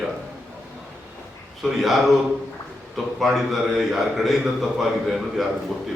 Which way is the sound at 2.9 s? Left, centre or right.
Centre.